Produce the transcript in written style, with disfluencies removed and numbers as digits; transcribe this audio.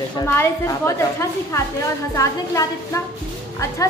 हमारे सर बहुत अच्छा सिखाते हैं और हंसाते खिलाते इतना अच्छा।